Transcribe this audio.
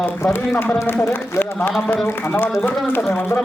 Praveen number అయినా సరే, లేదా నా నంబరు అన్న వాళ్ళు ఎవరికైనా సరే, మేమందరం.